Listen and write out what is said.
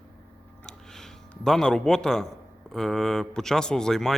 Дана робота по часу займає.